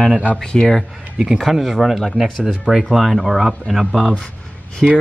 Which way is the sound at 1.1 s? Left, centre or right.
Centre.